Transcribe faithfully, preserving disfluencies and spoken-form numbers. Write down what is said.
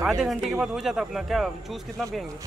आधे घंटे के बाद हो जाता अपना। क्या जूस कितना पियेंगे?